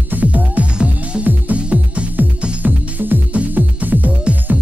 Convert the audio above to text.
(no speech)